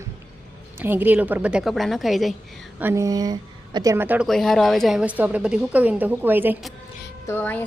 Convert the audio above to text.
અહીં ગ્રીલ ઉપર બધા કપડાં નખાઈ જાય અને અત્યારમાં તડકો સારો આવે છે. અહીં વસ્તુ આપણે બધી હુકવીને તો હુકવાઈ જાય. તો અહીંયા.